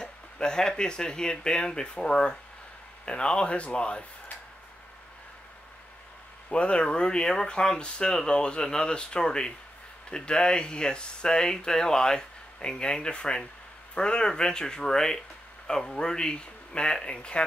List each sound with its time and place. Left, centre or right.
0.0 s speech: centre
6.5 s speech: left